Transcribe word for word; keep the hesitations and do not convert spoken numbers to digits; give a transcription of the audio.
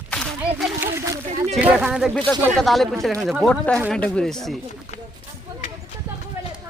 চিড়িয়াখানা দেখবি তো কলকাতা আলিপুর চিড়িয়াখানা, গোটা হেঁটে ঘুরে এসেছি।